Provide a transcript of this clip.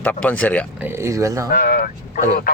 తప్పనిసరిగా ఇది వెళ్దాం. ఇప్పుడు.